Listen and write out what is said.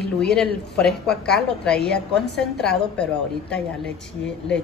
Diluir el fresco acá lo traía concentrado, pero ahorita ya le eché.